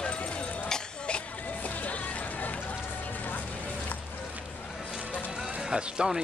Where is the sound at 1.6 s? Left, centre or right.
Left.